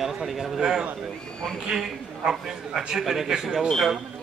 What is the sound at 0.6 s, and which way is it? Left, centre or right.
A man's voice, centre.